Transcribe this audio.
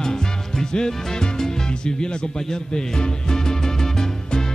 Vicente y su fiel acompañante.